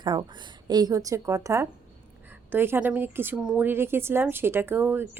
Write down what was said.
খাও, এই হচ্ছে কথা। তো এখানে আমি কিছু মুড়ি রেখেছিলাম, সেটাকেও একটু।